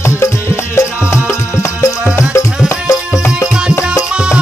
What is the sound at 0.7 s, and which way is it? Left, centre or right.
Music, left.